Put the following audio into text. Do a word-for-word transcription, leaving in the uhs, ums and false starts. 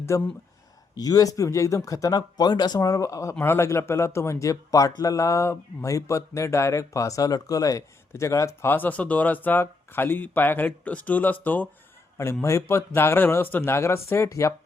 एकदम U S P म्हणजे एकदम खतरनाक पॉईंट असं म्हणायला म्हणावं लागेल आपल्याला, तो म्हणजे पाटलाला महिपतने डायरेक्ट फासा लटकवला आहे. त्याच्या गळ्यात फास असतो दोराचा, खाली पायाखाली स्टूल असतो आणि महिपत नागराज म्हणत असतो, नागराज सेठ या.